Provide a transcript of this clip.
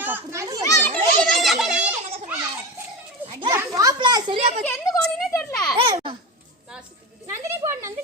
மாப்ள சரியா. எந்த கோழினே தெரியல. நந்தினி போடு, நந்தினி.